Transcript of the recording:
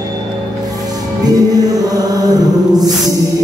Беларуси.